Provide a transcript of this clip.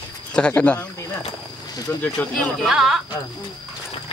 Chắc cái này.